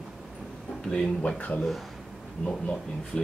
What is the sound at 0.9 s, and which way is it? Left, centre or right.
Speech, left.